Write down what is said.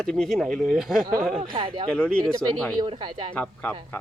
จะมีที่ไหนเลย อ๋อค่ะเดี๋ยว แกลเลอรี่ เดี๋ยวจะ ในสวนไผ่ ไปรีวิวนะคะอาจารย์ ครับครับครับ